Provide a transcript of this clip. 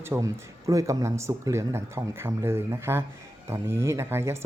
ชม กล้วยกำลังสุกเหลืองดั่งทองคำเลยนะคะ ตอนนี้นะคะยโส